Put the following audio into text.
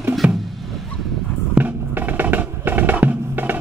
(no speech)